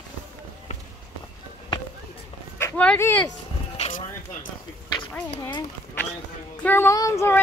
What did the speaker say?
What it is? Orangutan. Your mom's already.